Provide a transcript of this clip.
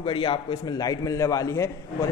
बढ़िया आपको इसमें लाइट मिलने वाली है। और।